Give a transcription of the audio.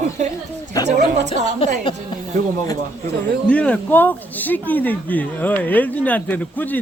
저런 거 잘한다 예준이는. 들고 먹어봐. 들고 먹어. 니는 꼭 시키는 게, 엘준이한테는 굳이.